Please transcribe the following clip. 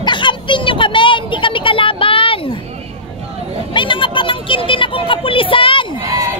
Kakampi nyo kami, hindi kami kalaban. May mga pamangkin din akong kapulisan.